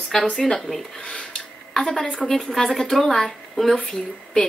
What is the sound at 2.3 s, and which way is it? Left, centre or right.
A woman's voice, centre.